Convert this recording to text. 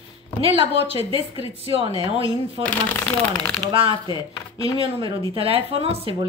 Nella voce descrizione o informazione trovate il mio numero di telefono se volete.